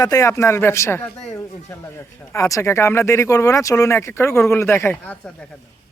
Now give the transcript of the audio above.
তাতে আপনার ব্যবসা? ইনশাল্লাহ ব্যবসা। আচ্ছা কাকা, আমরা দেরি করবো না, চলুন এক এক করে গরুগুলো দেখাই। আচ্ছা, দেখা দাও।